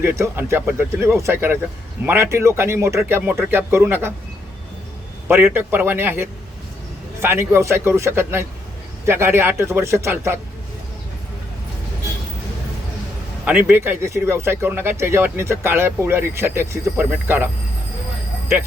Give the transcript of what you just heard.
देतं आणि त्या पद्धतीने व्यवसाय करायचा. मराठी लोकांनी motor cab, motor cab करू नका. पर्यटक परवाने आहेत, स्थानिक व्यवसाय करू शकत नाहीत. त्या गाडी 8च वर्ष चालतात आणि बेकायदेशीर व्यवसाय करू नका. त्याच्या वाटणीचं काळ्या पिवळ्या रिक्षा टॅक्सीचं परमिट काढा. टॅक्सी.